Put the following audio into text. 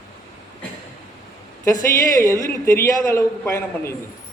திசையே எதுன்னு தெரியாத அளவுக்கு பயணம் பண்ணிடுது.